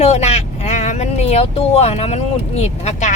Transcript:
อะนะมันเหนียวตัวนะมันหงุดหงิดอากาศ